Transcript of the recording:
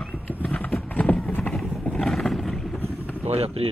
Твоя прелесть.